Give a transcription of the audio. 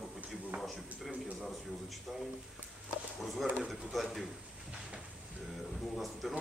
Хотів би вашої підтримки, я зараз його зачитаю. Про звернення депутатів, ну, у нас.